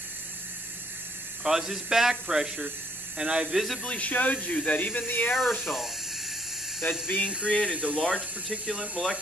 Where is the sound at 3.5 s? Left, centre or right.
Centre.